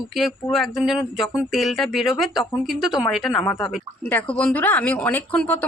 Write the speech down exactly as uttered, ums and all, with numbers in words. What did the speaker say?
শুকিয়ে পুরো একদম যেন যখন তেলটা বেরোবে তখন কিন্তু তোমার এটা নামাতে হবে। দেখো বন্ধুরা, আমি অনেকক্ষণ পর।